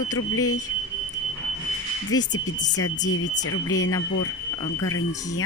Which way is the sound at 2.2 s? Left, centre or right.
Left.